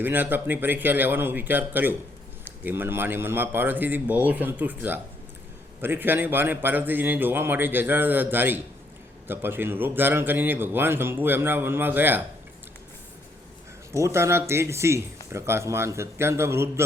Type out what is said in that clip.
દેવીના તપની પરીક્ષા લેવાનો વિચાર કર્યો. એ મનમાં ને મનમાં પાર્વતીજી બહુ સંતુષ્ટ હતા. પરીક્ષાને બહાને પાર્વતીજીને જોવા માટે જટાધારી તપસ્વીનું રૂપ ધારણ કરીને ભગવાન શંભુ એમના વનમાં ગયા. પોતાના તેજથી પ્રકાશમાન અત્યંત વૃદ્ધ.